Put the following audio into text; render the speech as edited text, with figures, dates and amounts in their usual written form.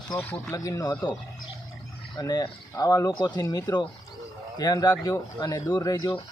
100 ફૂટ લગીનનો હતો. અને આવા લોકોથી મિત્રો ધ્યાન રાખજો અને દૂર રહેજો.